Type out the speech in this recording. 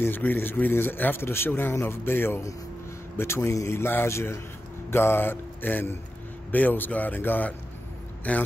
Greetings, greetings, greetings. After the showdown of Baal between Elijah, God, and Baal's God, and God